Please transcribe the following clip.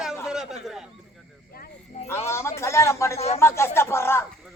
அவன் அவன் கல்யாணம் பண்ணது எம்மா கஷ்டப்படுறான்.